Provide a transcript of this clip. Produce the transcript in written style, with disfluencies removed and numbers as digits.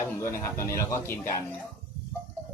ผมด้วยนะครับ ตอนนี้เราก็กินกัน